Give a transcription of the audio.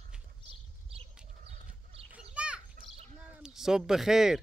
صبح بخیر.